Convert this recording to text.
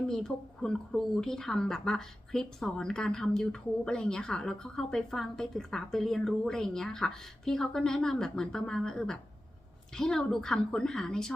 มีพวกคุณครูที่ทำแบบว่าคลิปสอนการทำ YouTube อะไรเงี้ยค่ะ แล้วก็เข้าไปฟังไปศึกษาไปเรียนรู้อะไรอย่างเงี้ยค่ะ พี่เขาก็แนะนำแบบเหมือนประมาณว่าเออแบบ ให้เราดูคำค้นหาในช่อง